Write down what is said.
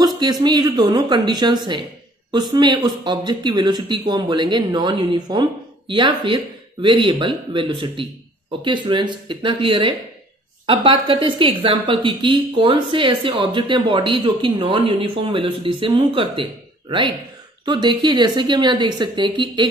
उस केस में ये जो दोनों कंडीशंस हैं उसमें उस ऑब्जेक्ट की वेलोसिटी को हम बोलेंगे नॉन यूनिफॉर्म या फिर variable velocity. Okay students, इतना क्लियर है। अब बात करते हैं इसके एग्जाम्पल की कि कौन से ऐसे ऑब्जेक्ट या बॉडी जो कि non uniform velocity से मूव करते हैं, राइट। तो देखिए जैसे कि हम यहां देख सकते हैं कि एक